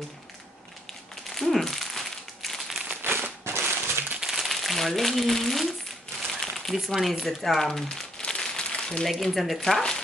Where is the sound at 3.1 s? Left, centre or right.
Right.